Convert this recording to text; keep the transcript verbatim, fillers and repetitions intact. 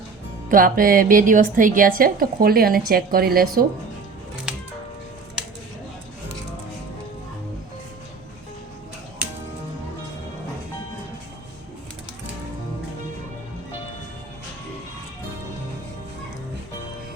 તો આપણે બે દિવસ થઈ ગયા છે, તો ખોલી અને ચેક કરી લેશું.